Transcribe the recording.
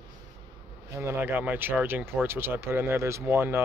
And then I got my charging ports, which I put in there. There's one